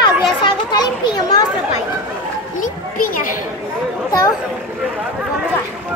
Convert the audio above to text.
Água, e essa água tá limpinha, mostra, pai. Limpinha. Então, vamos lá.